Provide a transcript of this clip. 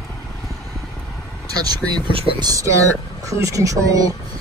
Touchscreen, push button start, cruise control.